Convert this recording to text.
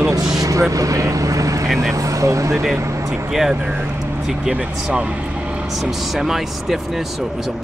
Little strip of it and then folded it together to give it some semi-stiffness, so it was a